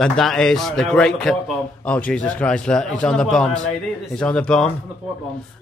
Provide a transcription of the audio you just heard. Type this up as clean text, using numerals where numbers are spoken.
And that is the great... Oh, Jesus Christ, look, he's on the bombs. He's on the bomb. From the port bombs.